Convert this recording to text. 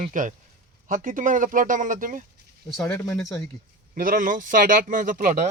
काय हा किती महिन्याचा प्लॉट आहे म्हणला तुम्ही? 8.5 महिन्याचा आहे की. मित्रांनो, 8.5 महिन्याचा प्लॉट आहे.